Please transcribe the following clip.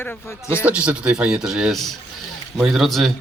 Zostańcie sobie tutaj, fajnie też jest. Moi drodzy.